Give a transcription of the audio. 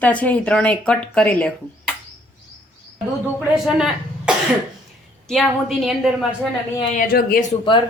છે એ ત્રણેય કટ કરી લેવું. દૂધ ઉકળે છે ને ત્યાં સુધીની અંદરમાં છે ને મેં અહીંયા જો ગેસ ઉપર.